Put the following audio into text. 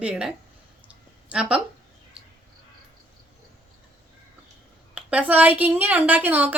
ചെയ്യണേ. അപ്പം പെസഹായിക്ക് ഇങ്ങനെ ഉണ്ടാക്കി നോക്കാം.